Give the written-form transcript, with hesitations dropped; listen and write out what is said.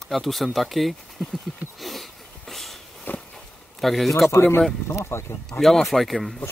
Já tu jsem taky. Takže teďka půjdeme. To má flycam. Já mám flycam.